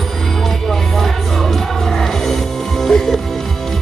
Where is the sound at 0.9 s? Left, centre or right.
Centre.